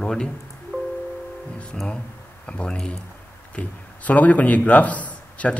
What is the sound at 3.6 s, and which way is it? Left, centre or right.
A man's voice, left.